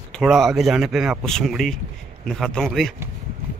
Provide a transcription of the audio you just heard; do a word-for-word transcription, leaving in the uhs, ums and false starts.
थोड़ा आगे जाने पे मैं आपको सुंगड़ी दिखाता हूँ अभी।